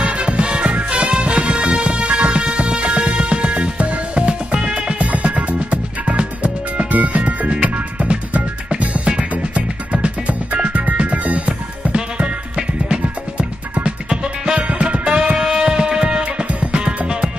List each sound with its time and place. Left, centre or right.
0.0 s music: right
6.9 s music: right